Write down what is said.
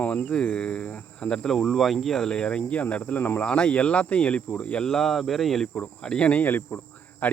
வந்து அந்த இடத்துல உள்வாங்கி அதில் இறங்கி அந்த இடத்துல நம்மளை, ஆனால் எல்லாத்தையும் எழுப்பி விடும், எல்லா பேரையும் எழுப்பிவிடும், அடியனையும் எழுப்பிவிடும்.